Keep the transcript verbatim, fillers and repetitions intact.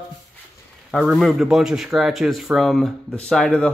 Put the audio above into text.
I removed a bunch of scratches from the side of the